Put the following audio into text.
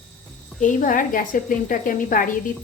এইবার গ্যাসের ফ্লেমটাকে আমি বাড়িয়ে দিচ্ছি।